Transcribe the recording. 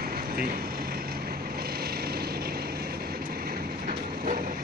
Sí.